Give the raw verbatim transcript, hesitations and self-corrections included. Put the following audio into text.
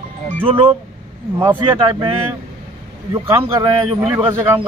जो लोग mafia type में हैं, जो काम कर रहे हैं, जो मिली भगत से काम।